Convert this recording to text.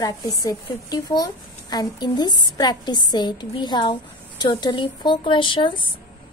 Practice set 54, and in this practice set we have totally 4 questions.